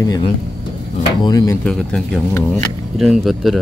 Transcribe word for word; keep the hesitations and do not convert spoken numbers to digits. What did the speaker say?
되면 어, Monument 같은 경우 이런 것들은.